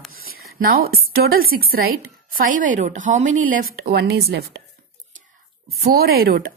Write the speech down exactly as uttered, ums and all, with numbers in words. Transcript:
Now total six, right? Five I wrote. How many left? One is left. Four I wrote.